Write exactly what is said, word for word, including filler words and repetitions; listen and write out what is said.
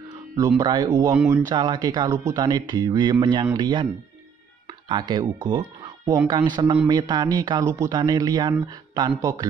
Lumrahe wong nguncalake kaluputane dhewe menyang liyan. Akeh uga wong kang seneng metani kaluputane liyan tanpa.